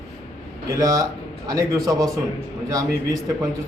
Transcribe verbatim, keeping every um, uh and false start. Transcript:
गेल्या अनेक दिवसापासून, म्हणजे आम्ही वीस ते पंचवीस.